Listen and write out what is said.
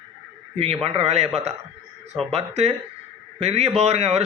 இவங்க பண்ணுற வேலையை பார்த்தா. ஸோ பத்து பெரிய பவருங்க அவர்.